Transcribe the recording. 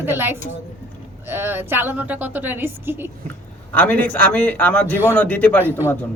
Life চালানোটা কতটা risky? আমি রিস্ক, আমি আমার জীবনও দিতে পারি তোমার জন্য।